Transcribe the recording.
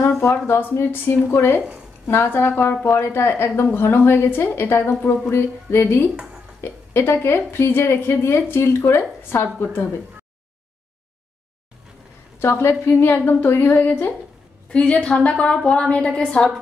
পর 10 মিনিট সিম করে নাড়াচাড়া করার পর এটা একদম ঘন হয়ে গেছে, এটা একদম পুরোপুরি রেডি। এটাকে ফ্রিজে রেখে দিয়ে চিল্ড করে সার্ভ করতে হবে। চকলেট ফিরনি একদম তৈরি হয়ে গেছে। ফ্রিজে ঠান্ডা করার পর আমি এটাকে সার্ভ